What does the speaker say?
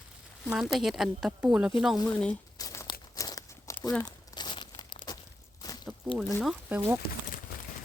มันแต่เห็ดอันตะปูแล้วพี่น้องมื้อนี้ พูดนะ ตะปูแล้วเนาะไปมก